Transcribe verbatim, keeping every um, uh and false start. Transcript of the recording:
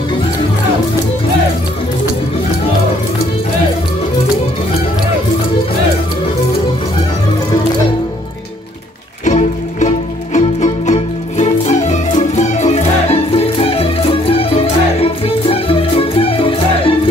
(no speech)